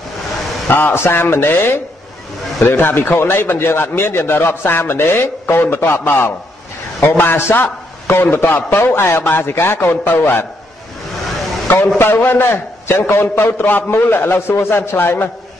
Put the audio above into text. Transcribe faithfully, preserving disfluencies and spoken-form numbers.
អសាមណេរឬថាភិក្ខុនី មិនយើងអត់មាន យើងទៅរាប់សាមណេរកូនបន្ទាប់បង ឧបាសកកូនបន្ទាប់ពៅ ឯឧបាសិកាកូនពៅអត់ កូនពៅណា។ អញ្ចឹងកូនពៅទ្របមូល។ ឥឡូវសួរសិន ឆ្លើយមក។